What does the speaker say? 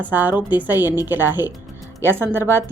असा आरोप देसाई यांनी केला आहे. या संदर्भात.